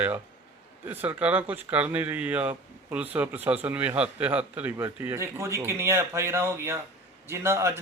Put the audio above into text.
آ تے سرکاراں کجھ کر نہیں رہی آ، پولیس پرشاسن وی ہتھ تے ہتھ دھری بیٹھی ہے۔ دیکھو جی، کنیاں FIRاں ہو گئیاں جنہاں اج۔